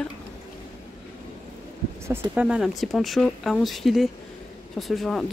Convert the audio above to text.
Ça c'est pas mal, un petit poncho à 11 filets sur ce genre